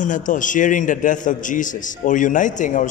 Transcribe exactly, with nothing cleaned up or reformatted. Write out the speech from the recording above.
Na to, sharing the death of Jesus or uniting our